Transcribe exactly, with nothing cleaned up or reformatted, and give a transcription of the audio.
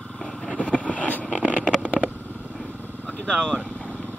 Olha que da hora.